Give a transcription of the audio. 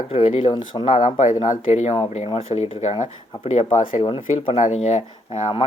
வெளியில் வந்து சொன்னாதான்ப்பா எதுனாலும் தெரியும் அப்படிங்கிற மாதிரி சொல்லிகிட்டு இருக்காங்க. அப்படியாப்பா, சரி ஒன்றும் ஃபீல் பண்ணாதீங்க, அம்மா.